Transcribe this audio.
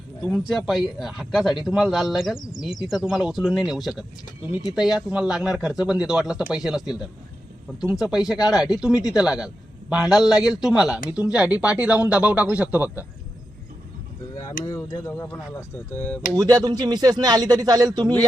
तुमच्या हक्कासाठी तुम्हाला जायला लागेल. मी तिथं तुम्हाला उचलून नाही नेऊ शकत. तुम्ही तिथं या, तुम्हाला लागणार खर्च पण देतो वाटलं तर, पैसे नसतील तर. पण तुमचं पैसे काढासाठी तुम्ही तिथं लागाल, भांडायला लागेल तुम्हाला. मी तुमच्यासाठी पाठी राहून दबाव टाकू शकतो फक्त. तर आम्ही उद्या दोघा पण आलो असतो तर. उद्या तुमची मिसेस नाही आली तरी चालेल, तुम्ही.